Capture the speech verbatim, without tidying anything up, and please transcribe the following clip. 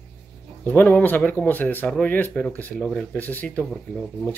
Pues bueno, vamos a ver cómo se desarrolla. Espero que se logre el pececito, porque luego pues, mucha